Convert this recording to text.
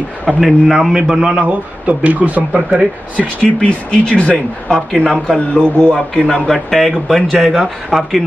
अपने नाम में बनवाना हो तो बिल्कुल संपर्क करें। 60 piece each design, आपके नाम का लोगो, आपके नाम का टैग बन जाएगा, आपके।